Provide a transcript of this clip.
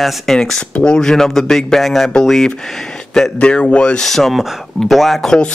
And explosion of the Big Bang, I believe, that there was some black holes.